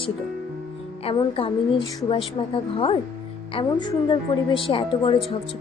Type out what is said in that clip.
ছিল। এমন কামিনীর সুবাস মাখা ঘর, এমন সুন্দর পরিবেশে এত বড় ঝকঝকে।